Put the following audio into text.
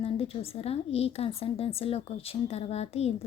చూసారా, ఈ కన్సిస్టెన్సీలోకి వచ్చిన తర్వాత ఇందులో.